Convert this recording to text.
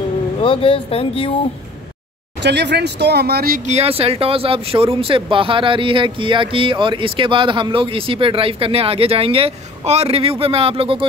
Okay, thank you. चलिए friends, तो हमारी किया सेल्टॉस अब शोरूम से बाहर आ रही है किया की, और इसके बाद हम लोग इसी पे ड्राइव करने आगे जाएंगे और रिव्यू पे मैं आप लोगों को